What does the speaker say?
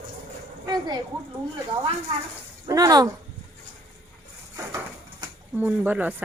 แม่ใส่ขุดหลุมแล้วก็วางทาน No. มุนเบิดเหรอ